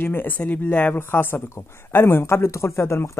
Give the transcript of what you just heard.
جميع أساليب اللعب الخاصة بكم. المهم قبل الدخول في هذا المقطع.